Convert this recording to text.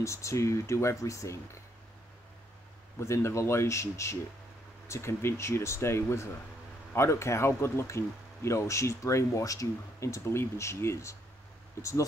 To do everything within the relationship to convince you to stay with her. I don't care how good looking, you know, she's brainwashed you into believing she is. It's nothing.